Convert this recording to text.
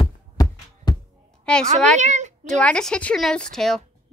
Hey, so do I just hit your nose too?